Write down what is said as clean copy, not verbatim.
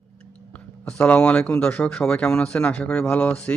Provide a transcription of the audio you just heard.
আসসালামু আলাইকুম দর্শক, সবাই কেমন আছেন? আশা করি ভালো আছি।